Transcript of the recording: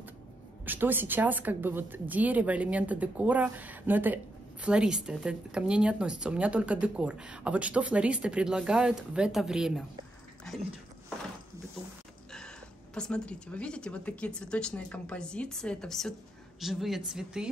Что сейчас, как бы вот дерево, элементы декора, но это флористы, это ко мне не относится, у меня только декор. А вот что флористы предлагают в это время? Посмотрите, вы видите, вот такие цветочные композиции, это все живые цветы.